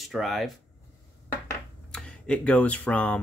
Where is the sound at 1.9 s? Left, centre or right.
Centre.